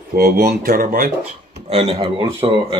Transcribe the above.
For 1 terabyte, and I have also